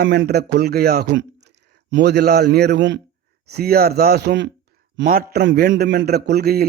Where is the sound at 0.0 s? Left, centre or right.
Right.